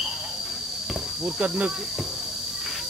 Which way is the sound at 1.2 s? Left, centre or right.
Centre.